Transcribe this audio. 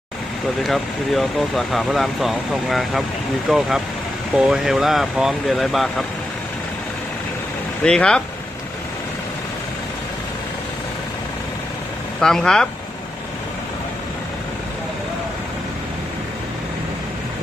สวัสดีครับทีดีออโต้สาขาพระราม2ส่งงานครับวีโก้ครับโปรเฮลล่าพร้อม daylight bar ครับ ดีครับ ตามครับ